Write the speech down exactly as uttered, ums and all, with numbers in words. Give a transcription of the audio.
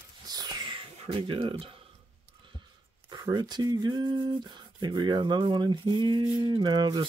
It's pretty good. Pretty good. I think we got another one in here. No, just